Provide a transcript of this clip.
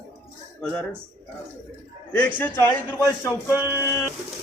बाजार 140 रुपये चौकट.